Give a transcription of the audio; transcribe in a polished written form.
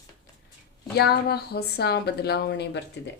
ಯಾವ ಹೊಸ ಬದಲಾವಣೆ ಬರ್ತಿದೆ?